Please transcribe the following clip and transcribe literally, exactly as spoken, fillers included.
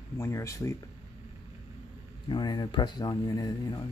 When you're asleep. You know, and it presses on you, and it, you know,